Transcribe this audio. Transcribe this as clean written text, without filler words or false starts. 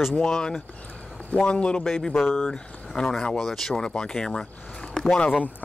There's one little baby bird. I don't know how well that's showing up on camera. One of them.